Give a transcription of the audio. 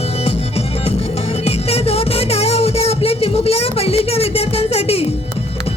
एकदा जोरदार टाळ्या उद्या आपल्या चिमुकल्या पहिलीच्या विद्यार्थ्यांसाठी.